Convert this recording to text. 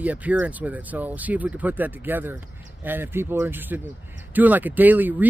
appearance with it. So we'll see if we can put that together. And if people are interested in doing like a daily